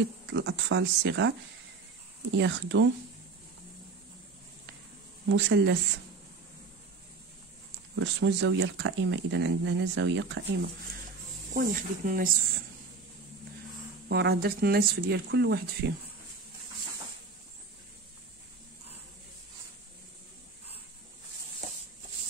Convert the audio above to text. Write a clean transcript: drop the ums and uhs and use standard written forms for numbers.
الأطفال الصغار ياخذوا مثلث ويرسموا الزاوية القائمة. إذا عندنا هنا زاوية قائمة، وأنا خديت النصف وراه درت النصف ديال كل واحد فيهم.